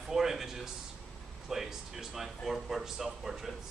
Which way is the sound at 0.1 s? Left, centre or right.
Centre.